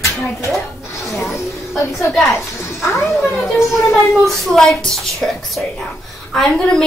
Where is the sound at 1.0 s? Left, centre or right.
Left.